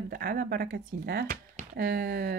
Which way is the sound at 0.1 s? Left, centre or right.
Right.